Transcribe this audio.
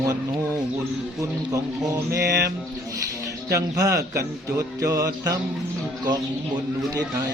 วนฮู้บุญคุณของพ่อแม่ จั่งพากันจดจ่อทำกองบุญอุทิศให้